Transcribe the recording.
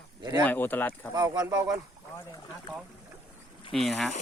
ห้วยโอตลัดครับ เบาก่อนเบาก่อน นี่นะฮะ